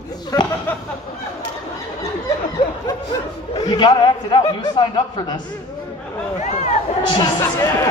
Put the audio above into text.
You got to act it out. You signed up for this. Jesus.